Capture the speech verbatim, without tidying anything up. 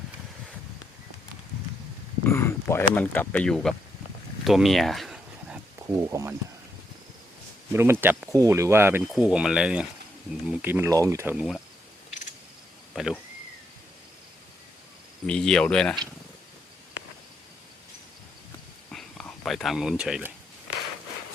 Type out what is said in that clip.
ปล่อยให้มันกลับไปอยู่กับ ตัวเมียนะครับคู่ของมัน ไม่รู้มันจับคู่หรือว่าเป็นคู่ของมันแล้วเนี่ยเมื่อกี้มันร้องอยู่แถวนู้นอะ ไปดู มีเหยี่ยวด้วยนะ เอาไปทางนู้นเฉยเลย